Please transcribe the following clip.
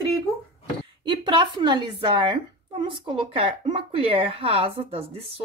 Trigo. E para finalizar, vamos colocar uma colher rasa das de sopa.